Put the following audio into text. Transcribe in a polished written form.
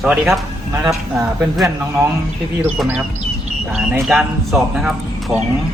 สวัสดีครับนะครับเพื่อนๆน้องๆพี่ๆทุกคนนะครับ ในการสอบนะครับของ